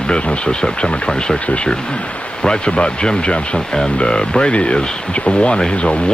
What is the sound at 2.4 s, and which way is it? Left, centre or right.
Speech, left.